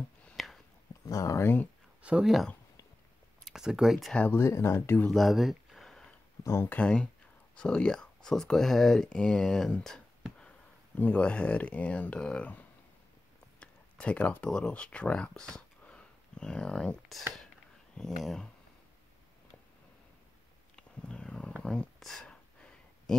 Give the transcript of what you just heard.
All right, so yeah, it's a great tablet and I do love it. Okay, so yeah, so let's go ahead and let me go ahead and take it off the little straps. All right, yeah. All right.